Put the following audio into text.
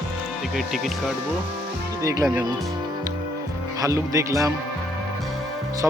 থেকে টিকিট কাটবো। দেখলাম যেমন ভাল্লুক দেখলাম, সব।